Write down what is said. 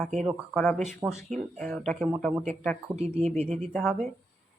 তাকে রক্ষা করা বেশ মুশকিল। ওটাকে মোটামুটি একটা খুঁটি দিয়ে বেঁধে দিতে হবে।